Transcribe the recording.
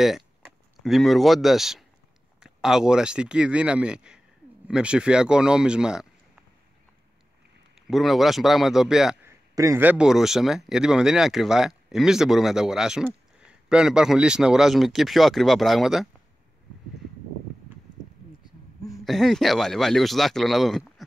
Δημιουργώντας αγοραστική δύναμη με ψηφιακό νόμισμα, μπορούμε να αγοράσουμε πράγματα τα οποία πριν δεν μπορούσαμε, γιατί είπαμε δεν είναι ακριβά, εμείς δεν μπορούμε να τα αγοράσουμε. Πλέον υπάρχουν λύσεις να αγοράζουμε και πιο ακριβά πράγματα. Για βάλε λίγο στο δάχτυλο να δούμε.